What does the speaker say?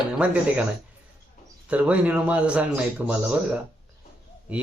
नाही म्हणते ते का नाही? तर बहिणीनं माझं सांगणं आहे तुम्हाला बरं का.